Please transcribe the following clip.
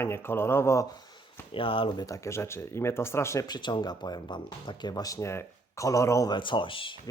Fajnie, kolorowo. Ja lubię takie rzeczy i mnie to strasznie przyciąga, powiem wam. Takie właśnie kolorowe coś.